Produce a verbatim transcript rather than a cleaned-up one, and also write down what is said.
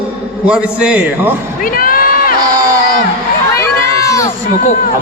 What we say, huh? We know. 아, 시간 있으시면 꼭.